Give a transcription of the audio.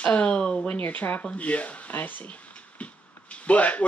Oh, when you're traveling? Yeah. I see. But